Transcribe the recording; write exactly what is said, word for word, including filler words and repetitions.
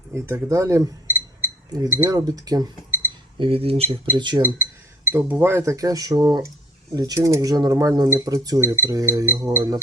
І так далі, від виробітки і від інших причин, то буває таке, що лічильник вже нормально не працює при його.